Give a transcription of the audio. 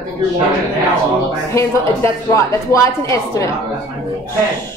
Depends on, that's right. That's why it's an estimate. 10.